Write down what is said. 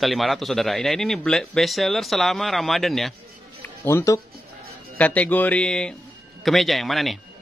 500 saudara. Ini nih best seller selama Ramadan ya. Untuk kategori kemeja yang mana nih?